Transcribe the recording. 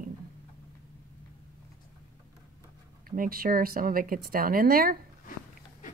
Make sure some of it gets down in there.